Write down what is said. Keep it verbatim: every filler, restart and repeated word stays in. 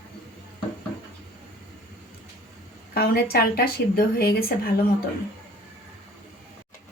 কাউনের চালটা সিদ্ধ হয়ে গেছে ভালো মতন।